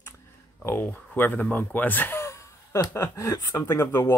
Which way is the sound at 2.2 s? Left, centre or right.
Left.